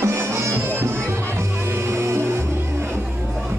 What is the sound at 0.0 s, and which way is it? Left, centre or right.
Music, right.